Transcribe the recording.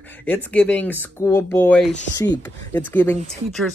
It's giving schoolboy chic. It's giving teacher's